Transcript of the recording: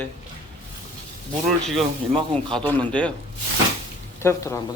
물을 지금 이만큼 가뒀는데요. 테스트를 한번.